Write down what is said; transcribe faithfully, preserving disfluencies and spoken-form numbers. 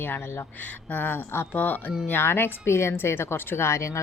ആണല്ലോ. അപ്പോൾ ഞാൻ എക്സ്പീരിയൻസ് ചെയ്ത കുറച്ച് കാര്യങ്ങൾ.